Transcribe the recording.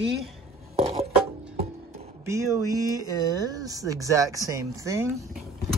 BOE is the exact same thing.